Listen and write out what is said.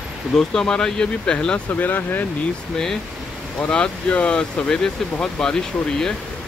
तो दोस्तों हमारा ये भी पहला सवेरा है नीस में और आज सवेरे से बहुत बारिश हो रही है।